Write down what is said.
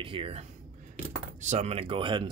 Here. So I'm going to go ahead and